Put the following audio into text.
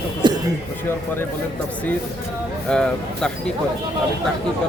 খুশি হওয়ার পরে বলেন তাফসীর তাহকিক করে। আমি তাহকিক।